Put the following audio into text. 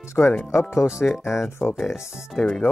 Let's go ahead and up close it and focus. There we go.